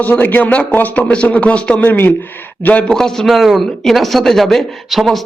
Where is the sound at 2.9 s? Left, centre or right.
Centre.